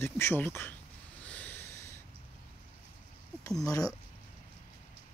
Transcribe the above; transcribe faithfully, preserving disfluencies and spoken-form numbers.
Dikmiş olduk. Bunları.